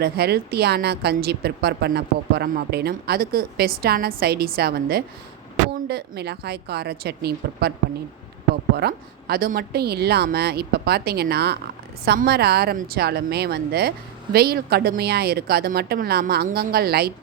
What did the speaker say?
ஹெல்த்தியான கஞ்சி ப்ரிப்பேர் பண்ண போகிறோம் அப்படின்னும், அதுக்கு பெஸ்ட்டான சைடிஷாக வந்து பூண்டு மிளகாய் கார சட்னி ப்ரிப்பேர் பண்ணி போகிறோம். அது மட்டும் இல்லாமல் இப்போ பார்த்திங்கன்னா சம்மர் ஆரம்பித்தாலுமே வந்து வெயில் கடுமையாக இருக்குது. அது மட்டும் இல்லாமல் அங்கங்கே லைட்.